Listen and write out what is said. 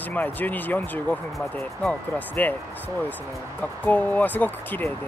時前12時45分までのクラスで、そうですね、学校はすごく綺麗で。